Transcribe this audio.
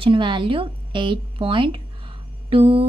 Value 8.2.